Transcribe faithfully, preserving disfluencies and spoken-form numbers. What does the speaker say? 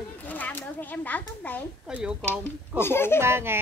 Chị làm được thì em đỡ tốn tiền. Có vụ cồn, cồn uống ba ngàn.